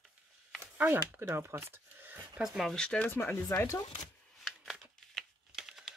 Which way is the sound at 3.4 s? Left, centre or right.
Left.